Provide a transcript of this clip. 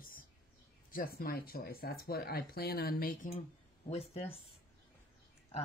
Just my choice. That's what I plan on making with this.